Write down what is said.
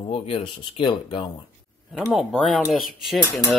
We'll get us a skillet going. And I'm going to brown this chicken